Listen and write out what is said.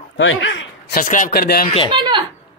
ઓય, સબસ્ક્રાઇબ કરી દે એમ કે.